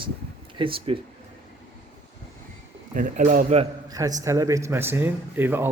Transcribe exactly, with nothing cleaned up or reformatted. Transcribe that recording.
Heç bir yəni əlavə xərc tələb etməsin, evi.